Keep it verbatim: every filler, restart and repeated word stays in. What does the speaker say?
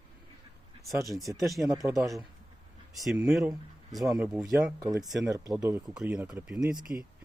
Саджанці теж є на продажу. Всім миру! З вами був я, колекціонер плодових України Кропивницький.